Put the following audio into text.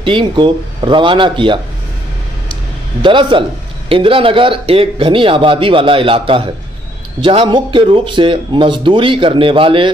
Team को रवाना किया। दरअसल इंदिरानगर एक घनी आबादी वाला इलाका है, जहां मुख्य रूप से मजदूरी करने वाले